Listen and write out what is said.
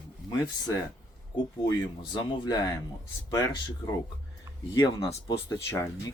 Ми все купуємо, замовляємо з перших рук. Є в нас постачальник.